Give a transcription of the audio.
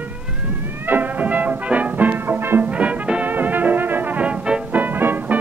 (no speech)